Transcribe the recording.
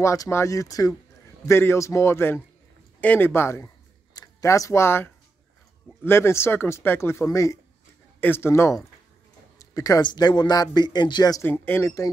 Watch my YouTube videos more than anybody. That's why living circumspectly for me is the norm, because they will not be ingesting anything.